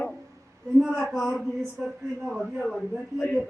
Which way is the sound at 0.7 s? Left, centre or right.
Centre.